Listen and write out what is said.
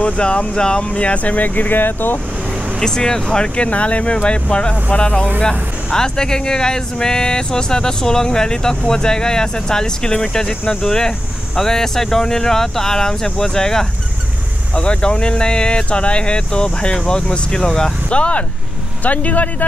जाम जाम, यहाँ से मैं गिर गया तो किसी के घर के नाले में भाई पड़ा रहूँगा। आज देखेंगे गाइस, मैं सोच रहा था सोलंग वैली तक पहुँच जाएगा, यहाँ से 40 किलोमीटर जितना दूर है। अगर ऐसा डाउनहिल रहा तो आराम से पहुँच जाएगा, अगर डाउनहिल नहीं है, चढ़ाई है तो भाई बहुत मुश्किल होगा। सर चंडीगढ़ इधर।